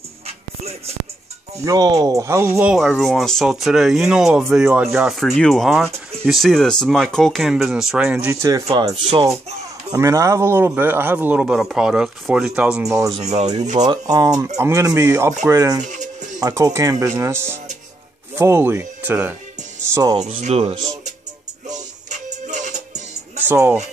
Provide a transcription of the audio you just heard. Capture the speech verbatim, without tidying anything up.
Yo, hello everyone. So today, you know what video I got for you, huh? You see this is my cocaine business, right, in G T A five. So, I mean, I have a little bit, I have a little bit of product, forty thousand dollars in value, but um, I'm gonna be upgrading my cocaine business fully today. So, let's do this. So,